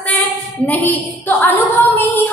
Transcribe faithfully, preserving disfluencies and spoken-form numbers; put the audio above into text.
हैं? नहीं। तो अनुभव में ही।